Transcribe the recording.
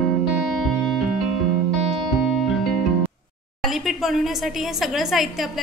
थालीपीठ बनवण्यासाठी हे सगळं साहित्य आपल्याला.